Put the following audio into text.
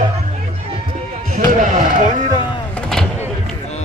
출발.